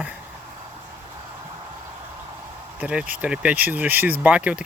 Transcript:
3, 4, 5, 6, вже 6 баків.